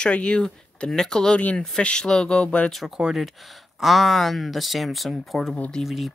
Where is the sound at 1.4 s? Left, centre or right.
Centre.